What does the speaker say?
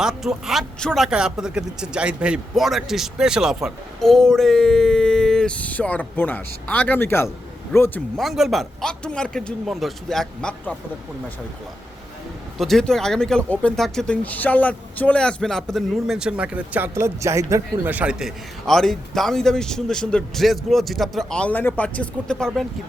মাত্র 800 টাকায় আপনাদেরকে দিচ্ছে জাহিদ ভাই বড় একটি স্পেশাল অফার। ওরে সর্বনাশ! আগামীকাল রোজ মঙ্গলবার অটো মার্কেট জুন বন্ধ, শুধু একমাত্র আপনাদের পূর্ণিমা শাড়ি খোলা। তো যেহেতু আগামীকাল ওপেন থাকছে, তো ইনশাল্লাহ চলে আসবেন আপনাদের নূর ম্যানশন মার্কেটের চারতলা জাহিদ ভাইয়ের পূর্ণিমা শাড়িতে। আর এই দামি দামি সুন্দর সুন্দর ড্রেসগুলো যেটা আপনারা অনলাইনে পারচেস করতে পারবেন।